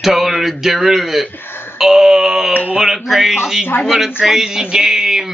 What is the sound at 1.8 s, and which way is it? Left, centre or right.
Speech, centre.